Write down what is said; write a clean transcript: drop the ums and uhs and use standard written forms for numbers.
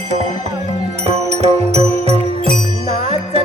नाच.